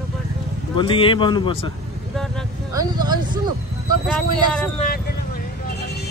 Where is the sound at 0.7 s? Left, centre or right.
Centre.